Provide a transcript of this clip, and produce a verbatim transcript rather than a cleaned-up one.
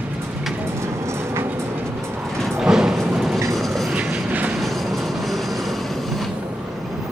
(no speech)